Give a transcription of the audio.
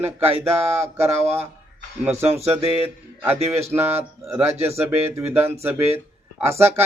कायदा करावा, संसदेत, अधिवेशनात, राज्यसभेत, विधानसभेत असा.